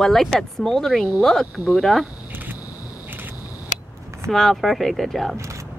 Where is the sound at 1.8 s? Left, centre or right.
Centre.